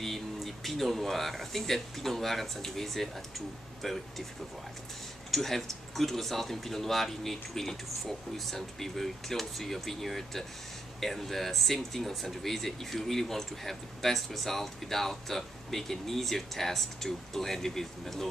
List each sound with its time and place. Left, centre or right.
0.0 s speech: centre
5.3 s speech: centre